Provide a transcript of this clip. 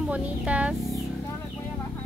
Bonitas.